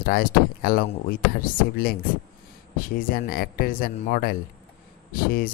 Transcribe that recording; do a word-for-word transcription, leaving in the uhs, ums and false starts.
Raised along with her siblings. She is an actress and model. She is.